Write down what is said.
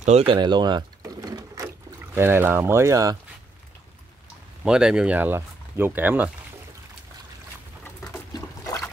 Tưới cây này luôn nè. Cây này là mới đem vô nhà là vô kẽm nè.